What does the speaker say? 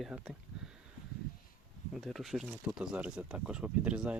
Де розширення тут, а зараз я також попідрізаю.